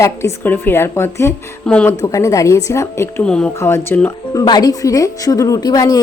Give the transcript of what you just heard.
Practice করে ফেরার পথে মোমোর দোকানে দাঁড়িয়েছিলাম একটু মোমো খাওয়ার জন্য। বাড়ি ফিরে শুধু রুটি বানিয়ে।